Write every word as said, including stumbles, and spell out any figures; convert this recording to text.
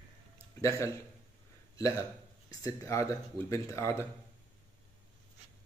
دخل لقى الست قاعدة والبنت قاعدة.